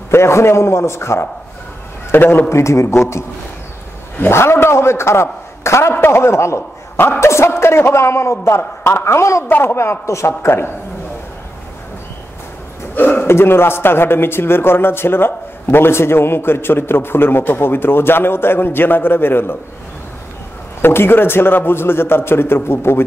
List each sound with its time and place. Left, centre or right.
0.1 s a man's voice: left
2.0 s a man's voice: left
2.5 s a man's voice: left
9.5 s a man's voice: left
9.8 s a man's voice: left
12.9 s a man's voice: left
20.8 s a man's voice: left